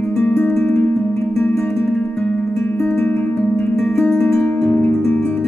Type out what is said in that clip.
(no speech)